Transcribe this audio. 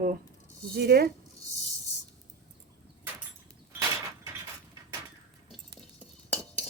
জিরে।